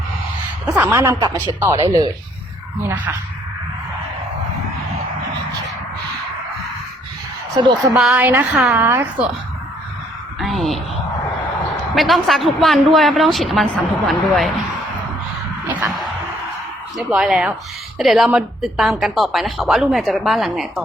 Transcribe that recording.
ก็สามารถนำกลับมาเช็ดต่อได้เลย นี่นะคะ สะดวกสบายนะคะส่วน ไอ้ ไม่ต้องซักทุกวันด้วย ไม่ต้องฉีดน้ำมันซ้ำทุกวันด้วย นี่ค่ะ เรียบร้อยแล้วแล้วเดี๋ยวเรามาติดตามกันต่อไปนะคะ ว่าลูกแมวจะไปบ้านหลังไหนต่อ